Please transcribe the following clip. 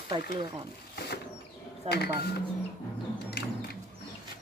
ใส่เกลือก่อน ใส่ลงไป